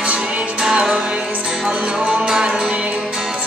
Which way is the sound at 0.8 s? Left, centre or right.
Right.